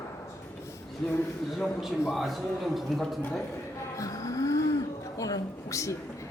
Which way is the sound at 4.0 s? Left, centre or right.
Left.